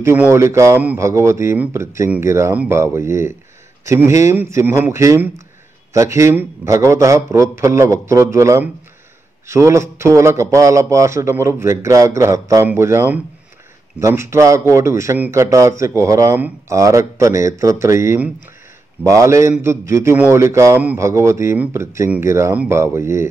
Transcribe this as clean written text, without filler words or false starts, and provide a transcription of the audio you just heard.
ద్యుతిమౌళికాం భగవతీం ప్రత్యంగిరాం భావయే. సింహీం సింహముఖీం సఖీం భగవతః ప్రోత్ఫుల్ల వక్త్రోజ్వలాం శూలస్థూల కపాలపాశడమరు వ్యగ్రాగ్రహస్తాంబుజాం దంష్ట్రాకోటి విశంకటాస్య కుహరాం ఆరక్త నేత్రత్రయీం బాలేందు ద్యుతిమౌళికాం భగవతీం ప్రత్యంగిరాం భావయే.